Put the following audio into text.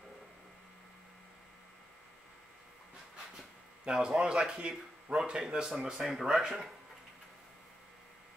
Now, as long as I keep rotating this in the same direction,